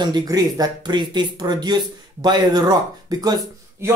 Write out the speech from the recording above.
degrees that is produced by the rock, because you